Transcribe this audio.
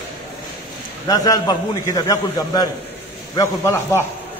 ده زي البربوني كده، بياكل جمبري، بياكل بلح بحر.